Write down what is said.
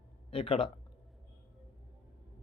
ఇక్కడ.